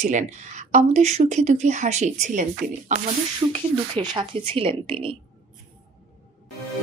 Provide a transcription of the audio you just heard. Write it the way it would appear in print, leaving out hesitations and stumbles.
ছিলেন। আমাদের সুখে দুঃখে হাসি ছিলেন তিনি, আমাদের সুখে দুঃখের সাথী ছিলেন তিনি।